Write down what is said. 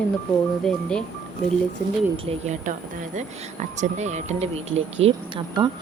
ഇന്ന് പോകുന്നത് എന്റെ വല്യച്ഛന്റെ വീട്ടിലേക്ക് കേട്ടോ. അതായത് അച്ഛന്റെ ഏട്ടന്റെ വീട്ടിലേക്ക്. അപ്പോൾ